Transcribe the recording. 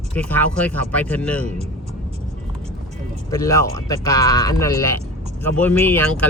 ที่เขาเคยเข้าไปเทื่อหนึ่ง เป็นเลาะแต่กาอันนั้นแหละ ก็บ่มีหยัง ก็